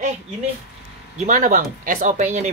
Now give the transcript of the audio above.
Ini gimana Bang? SOP-nya nih.